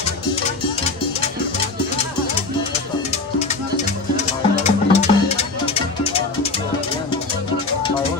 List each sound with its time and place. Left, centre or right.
3.1 s music: left